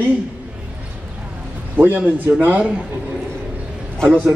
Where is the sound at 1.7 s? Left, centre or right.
Right.